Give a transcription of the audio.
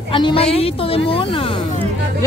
Animalito de mona.